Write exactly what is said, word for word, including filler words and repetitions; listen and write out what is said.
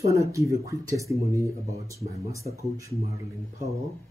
Want to give a quick testimony about my master coach, Marilyn Powell.